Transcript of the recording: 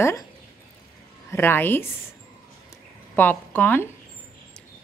Rice, popcorn.